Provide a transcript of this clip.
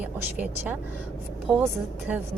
O świecie w pozytywny.